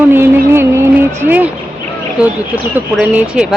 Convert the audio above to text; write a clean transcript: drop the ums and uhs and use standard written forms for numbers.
নিয়ে নিয়েছি, তো জুতো টুতো পরে নিয়েছি। এবার।